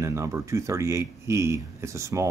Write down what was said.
The number 238E. It's a small